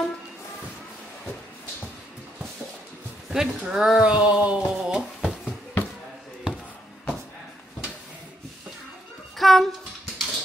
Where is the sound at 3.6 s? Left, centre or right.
Centre.